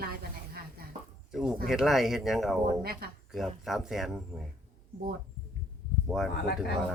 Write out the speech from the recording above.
ลายไปไหนค่ะอาจารย์ จะอูกเฮ็ดไร่เฮ็ดหยังเอา โบสถ์ไหมคะ เกือบ300,000แหม โบสถ์ บ่พูดถึงว่า